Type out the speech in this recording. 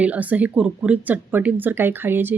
असं हे कुरकुरीत चटपटीत जर काही खायची.